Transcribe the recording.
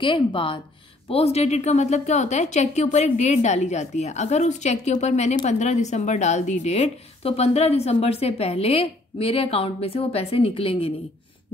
के बाद। Post dated का मतलब क्या होता है, चेक के ऊपर एक डेट डाली जाती है। अगर उस चेक के ऊपर मैंने 15 दिसंबर डाल दी डेट, तो 15 दिसंबर से पहले मेरे अकाउंट में से वो पैसे निकलेंगे नहीं।